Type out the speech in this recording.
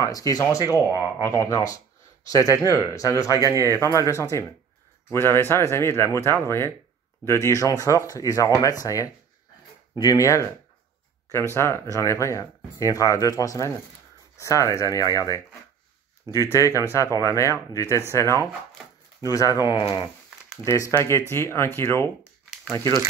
Ce qui sont aussi gros en contenance. C'est peut-être mieux, ça nous fera gagner pas mal de centimes. Vous avez ça, les amis, de la moutarde, vous voyez, de Dijon forte, ils en remettent, ça y est. Du miel, comme ça, j'en ai pris, hein. Il me fera 2-3 semaines. Ça, les amis, regardez. Du thé, comme ça, pour ma mère, du thé de Ceylan. Nous avons des spaghettis, 1 kg. 1 kg de